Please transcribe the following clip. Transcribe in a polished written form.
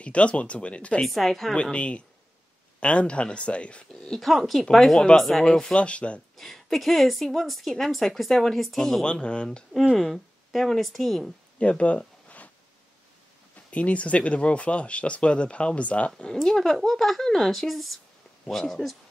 He does want to win it to keep But save Hannah. Whitney and Hannah safe. You can't keep both of them But what about the Royal safe. Flush then? Because he wants to keep them safe because they're on his team. On the one hand. They're on his team. Yeah, but he needs to stick with the Royal Flush. That's where the power's at. Yeah, but what about Hannah? She's as